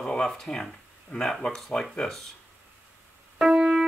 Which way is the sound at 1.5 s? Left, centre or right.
Centre.